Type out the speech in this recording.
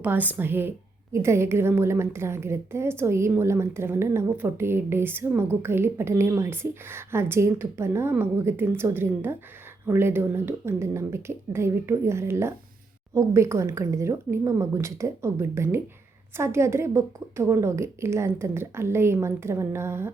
ಉಪಾಸ್ಮಹೇ. ಇದು ಹಯಗ್ರೀವ ಮೂಲ ಮಂತ್ರ ಆಗಿರುತ್ತೆ. ಸೊ ಈ ಮೂಲ ಮಂತ್ರವನ್ನು ನಾವು 48 ಡೇಸು ಮಗು ಕೈಲಿ ಪಠನೆ ಮಾಡಿಸಿ ಆ ಜೇನುತುಪ್ಪನ ಮಗುವಿಗೆ ತಿನ್ನಿಸೋದ್ರಿಂದ ಒಳ್ಳೆಯದು ಅನ್ನೋದು ಒಂದು ನಂಬಿಕೆ. ದಯವಿಟ್ಟು ಯಾರೆಲ್ಲ ಹೋಗಬೇಕು ಅಂದ್ಕೊಂಡಿದ್ದೀರೋ ನಿಮ್ಮ ಮಗು ಜೊತೆ ಹೋಗ್ಬಿಟ್ಟು ಬನ್ನಿ. ಸಾಧ್ಯ ಆದರೆ ಬುಕ್ಕು ತೊಗೊಂಡೋಗಿ, ಇಲ್ಲ ಅಂತಂದರೆ ಅಲ್ಲೇ ಈ ಮಂತ್ರವನ್ನು.